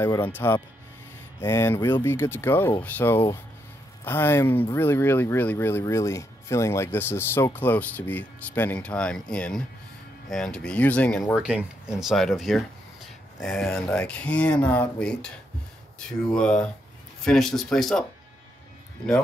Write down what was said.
Plywood on top, and we'll be good to go. So I'm really, really, really, really, really feeling like this is so close to be spending time in and to be using and working inside of here. And I cannot wait to finish this place up. You know?